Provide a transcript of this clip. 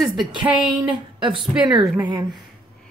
This is the cane of spinners, man.